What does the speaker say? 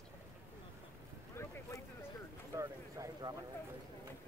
Plates in a skirt. Starting.